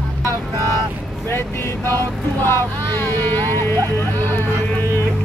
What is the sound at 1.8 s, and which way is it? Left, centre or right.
Vehicle, left.